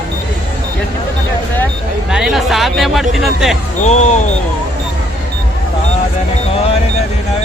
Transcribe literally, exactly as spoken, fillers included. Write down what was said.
ನಾನೇನೋ ಸಾಧನೆ ಮಾಡ್ತೀನಂತೆ. ಓ, ಸಾಧನೆ ಕೋರಿದ ದಿನವೇ.